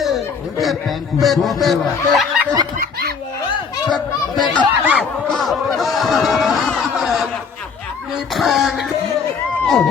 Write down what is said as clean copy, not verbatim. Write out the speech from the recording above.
เป็ด เป็ด เป็ด เป็ด เป็ด มีแปง โอ้โห